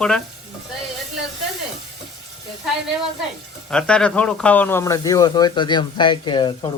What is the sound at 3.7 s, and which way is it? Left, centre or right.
Speech, centre.